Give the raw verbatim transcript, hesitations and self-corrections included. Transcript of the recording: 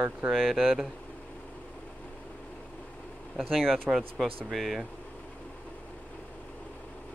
Created. I think that's what it's supposed to be.